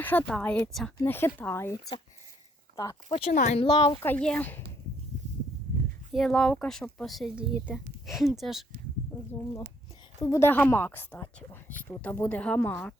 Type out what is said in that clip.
Шатається, не хитається. Так, починаємо. Лавка є. Є лавка, щоб посидіти. Це ж розумно. Тут буде гамак, кстати. Ось тут буде гамак.